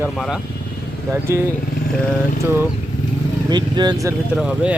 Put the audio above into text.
মারা। গাড়িটি একটু মিড রেঞ্জের ভিতরে হবে।